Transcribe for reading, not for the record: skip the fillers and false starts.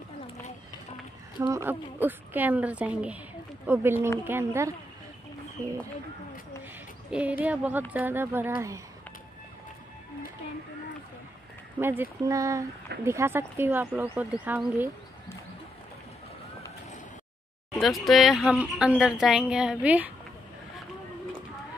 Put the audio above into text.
हम अब उसके अंदर जाएंगे, वो बिल्डिंग के अंदर। फिर एरिया बहुत ज़्यादा बड़ा है, मैं जितना दिखा सकती हूँ आप लोगों को दिखाऊंगी। दोस्तों हम अंदर जाएंगे अभी।